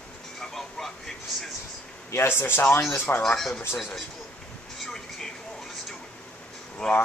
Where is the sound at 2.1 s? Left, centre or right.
Left.